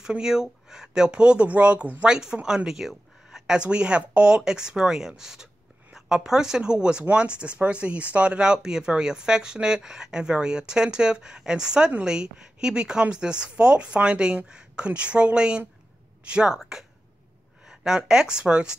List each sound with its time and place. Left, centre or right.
0.0 s speech: centre